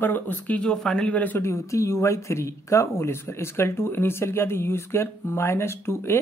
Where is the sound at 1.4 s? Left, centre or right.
Left.